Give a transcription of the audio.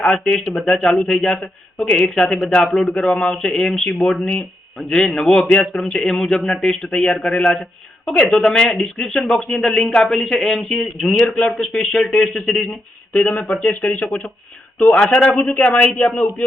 આ ટેસ્ટ બધા ચાલુ થઈ જશે. ઓકે, એક સાથે બધા અપલોડ કરવામાં આવશે. એએમસી બોર્ડની જે નવો અભ્યાસક્રમ છે એ મુજબના ટેસ્ટ તૈયાર કરેલા છે. ઓકે, તો તમે ડિસ્ક્રિપ્શન બોક્સની અંદર લિંક આપેલી છે AMC junior clerk special test સિરીઝની, તો એ તમે પરચેસ કરી શકો છો. તો આશા રાખું છું કે આ માહિતી આપને ઉપયોગ.